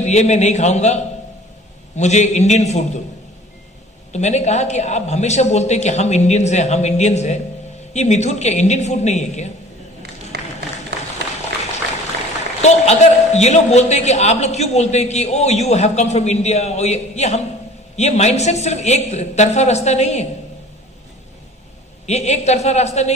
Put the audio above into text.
ये मैं नहीं खाऊंगा, मुझे इंडियन फूड दो। तो मैंने कहा कि आप हमेशा बोलते हैं कि हम इंडियंस हैं, हम इंडियंस हैं, ये मिथुन क्या इंडियन फूड नहीं है क्या? तो अगर ये लोग बोलते हैं कि आप लोग क्यों बोलते हैं कि oh, you have come from India, और ये माइंडसेट सिर्फ एक तरफा रास्ता नहीं है, ये एक तरफा रास्ता नहीं।